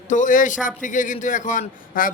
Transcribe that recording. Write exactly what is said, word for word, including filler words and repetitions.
তো এই সাপটিকে কিন্তু এখন।